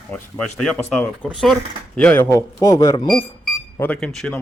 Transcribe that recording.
Ось, бачите, я поставив курсор, я його повернув отаким чином.